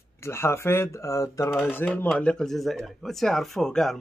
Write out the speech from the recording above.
الحفيظ الدراجي المعلق الجزائري، وتعرفوه كاع.